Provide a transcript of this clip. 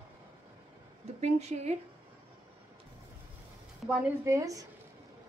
The pink shade. One is this.